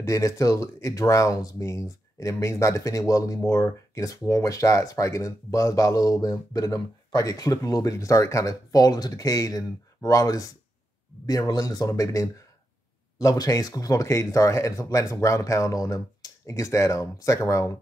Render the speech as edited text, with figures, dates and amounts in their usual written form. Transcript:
And then it drowns Means, and then Means not defending well anymore, getting swarmed with shots, probably getting buzzed by a little bit of them, probably get clipped a little bit and start kind of falling into the cage, and Morono just being relentless on him, maybe then level change, scoops on the cage and start landing some ground and pound on him and gets that second round.